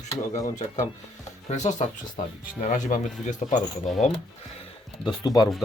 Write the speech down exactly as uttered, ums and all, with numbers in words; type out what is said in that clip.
Musimy ogarnąć, jak tam presostat przestawić. Na razie mamy dwudziestoparotonową do stu barów.